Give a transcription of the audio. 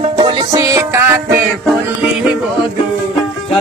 কলসি কাকে পল্লী বধূ।